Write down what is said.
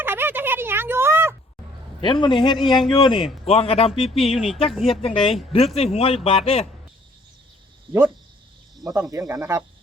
ถ้าแม่จะเฮ็ดอีหยังอยู่ เห็นมันนี่เฮ็ดอีหยังอยู่นี่กองกระดำปี้ๆอยู่นี่จักเฮ็ดจังไดดึกใส่หัวอยู่บาดเด้ หยุด ไม่ต้องเถียงกันนะครับ